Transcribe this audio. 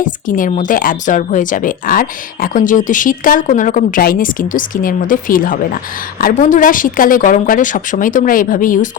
স্কিনের মধ্যে অ্যাবজর্ব হয়ে যাবে। আর এখন যেহেতু শীতকাল, কোনো রকম ড্রাইনেস কিন্তু স্কিনের মধ্যে ফিল হবে না। আর বন্ধুরা, শীতকালে গরমকালে সবসময় তোমরা এভাবে ইউজ।